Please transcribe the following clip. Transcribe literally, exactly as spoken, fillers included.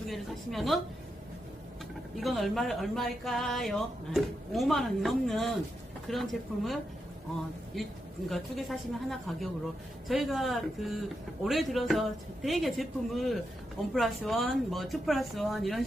두 개를 사시면은 이건 얼마, 얼마일까요? 오만 원이 넘는 그런 제품을 어, 일, 그러니까 두 개 사시면 하나 가격으로. 저희가 그 올해 들어서 되게 제품을 원 플러스 원, 뭐 투 플러스 원 이런.